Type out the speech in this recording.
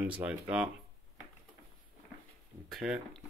Like that. Okay.